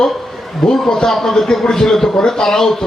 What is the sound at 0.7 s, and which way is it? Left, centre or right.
A man's voice, left.